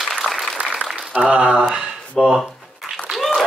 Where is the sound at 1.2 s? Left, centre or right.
Right.